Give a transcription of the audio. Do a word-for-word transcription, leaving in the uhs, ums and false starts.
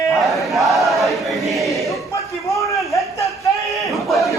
முப்பத்தி மூணு லட்சத்தை.